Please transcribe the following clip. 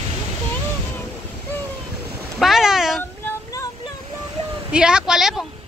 Para. ¿Y esa cuál es, po?